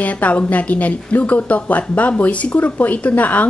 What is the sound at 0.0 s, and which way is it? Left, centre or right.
A woman's voice, left.